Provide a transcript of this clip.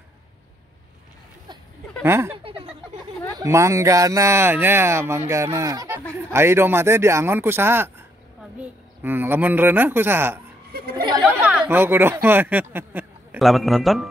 Hah? Manggana nya, manggana. Ai domba teh diangon ku saha? Babi. Lamun reuneuh ku saha? Domba. Oh, ku domba. Selamat menonton.